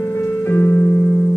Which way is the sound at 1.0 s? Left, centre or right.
Left.